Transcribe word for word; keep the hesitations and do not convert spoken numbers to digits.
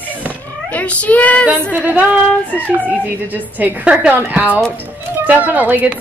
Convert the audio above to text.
Here she is. Dun, dun, dun, dun. So she's easy to just take right on out. Definitely gets